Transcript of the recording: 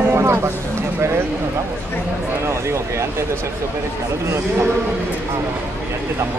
Cuando pase Sergio Pérez, nos vamos. No, digo que antes de Sergio Pérez, que al otro no tampoco. Y a este tampoco.